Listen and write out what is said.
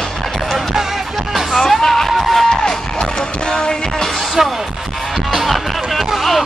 I get the legacy of a million souls.